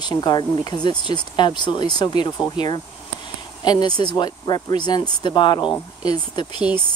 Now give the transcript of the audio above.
Garden because it's just absolutely so beautiful here. And this is what represents the bottle, is the peace.